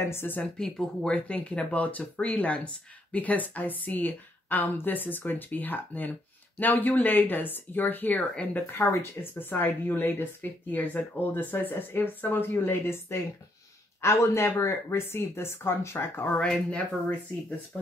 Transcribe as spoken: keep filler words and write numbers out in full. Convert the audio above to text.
And people who were thinking about to freelance, because I see um, this is going to be happening. Now, you ladies, you're here and the courage is beside you ladies fifty years and older. So it's as if some of you ladies think, I will never receive this contract, or I never receive this.